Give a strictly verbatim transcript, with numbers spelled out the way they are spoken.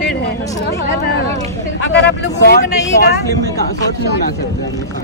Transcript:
है हम लोग, है ना? अगर आप लोग मूवी बनाइएगा। शॉर्ट फिल्म में शॉर्ट फिल्म बना सकते हैं।